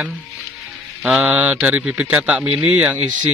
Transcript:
Dari bibit katak mini yang isi.